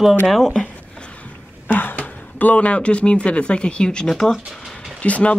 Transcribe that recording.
blown out. Blown out just means that it's like a huge nipple. Do you smell